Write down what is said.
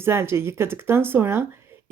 Güzelce yıkadıktan sonra.